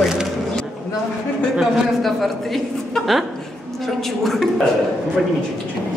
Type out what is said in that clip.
Да, это мой автопортрет. А? Шучу. Ну, подними чуть-чуть.